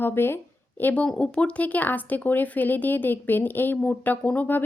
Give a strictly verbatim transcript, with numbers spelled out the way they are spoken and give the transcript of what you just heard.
হবে এবং উপর থেকে আস্তে করে ফেলে দিয়ে দেখবেন এই মুটটা কোনোভাবে।